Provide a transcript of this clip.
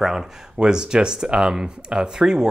Was just 3 words.